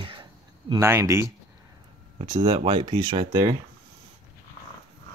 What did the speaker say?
90, which is that white piece right there.